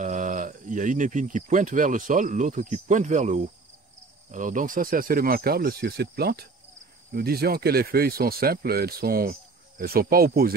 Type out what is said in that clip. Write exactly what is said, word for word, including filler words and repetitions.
Euh, il y a une épine qui pointe vers le sol, l'autre qui pointe vers le haut. Alors donc ça, c'est assez remarquable sur cette plante. Nous disions que les feuilles sont simples, elles sont, elles sont pas opposées.